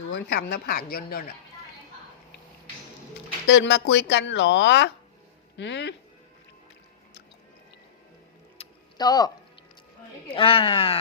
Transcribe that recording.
ดูมันทำหน้าผากย่นๆอ่ะ ตื่นมาคุยกันเหรอ หืม โต อ่า